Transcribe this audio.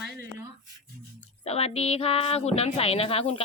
ไว้เลยเนาะ สวัสดีค่ะ คุณน้ำใสนะคะ คุณ